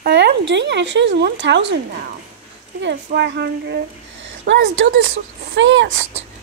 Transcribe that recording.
I am doing actually 1,000 now. Look at 500. Let's do this fast.